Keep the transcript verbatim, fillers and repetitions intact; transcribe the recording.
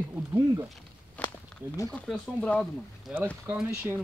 O Dunga, ele nunca foi assombrado, mano. Ela que ficava mexendo.